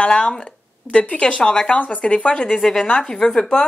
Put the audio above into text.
Alarme depuis que je suis en vacances parce que des fois j'ai des événements puis veux, veux pas,